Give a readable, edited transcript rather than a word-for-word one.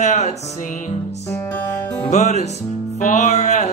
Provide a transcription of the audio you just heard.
How it seems, but as far as